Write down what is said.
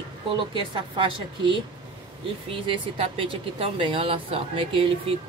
Coloquei essa faixa aqui e fiz esse tapete aqui também, olha só como é que ele ficou.